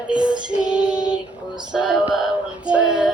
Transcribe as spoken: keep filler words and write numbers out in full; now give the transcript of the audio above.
दिवशी कुसावा उंच.